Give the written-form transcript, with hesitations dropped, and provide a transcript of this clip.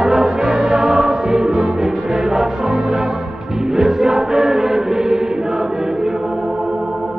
Las guerras y luz entre las sombras, Iglesia peregrina de Dios.